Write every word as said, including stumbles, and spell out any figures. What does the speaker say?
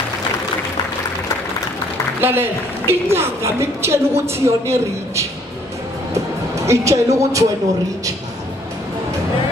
Lalela, inyanga mikutshela ukuthi yona i-rich, itshela ukuthi wena u-rich.